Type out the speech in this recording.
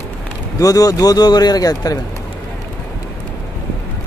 দুয়া দুয়া, দুয়া দুয়া গরি আর গিয়ে পারিবেন।